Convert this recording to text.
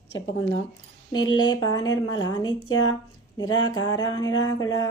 చెప్పుకుందాం. నిర్లేప నిర్మల నిత్య నిరాకార నిరాకుల.